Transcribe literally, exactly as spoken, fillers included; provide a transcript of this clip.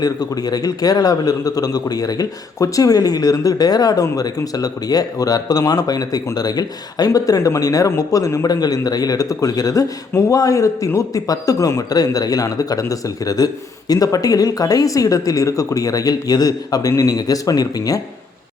இருக்கக்கூடிய ரயில் கேரளாவிலிருந்து தொடங்கக்கூடிய ரயில் கொச்சுவேலியிலிருந்து டேராடூன் வரைக்கும் செல்லக்கூடிய ஒரு அற்புதமான பயணத்தை கொண்ட ரயில். ஐம்பத்தி ரெண்டு மணி நேரம் முப்பது நிமிடங்கள் இந்த ரயில் எடுத்துக்கொள்கிறது. மூவாயிரத்தி நூற்றி பத்து கிலோமீட்டர் இந்த ரயிலானது கடந்து செல்கிறது. இந்த பட்டியலில் கடைசி இடத்தில் இருக்கக்கூடிய ரயில் எது அப்படின்னு நீங்கள் கெஸ் பண்ணியிருப்பீங்க.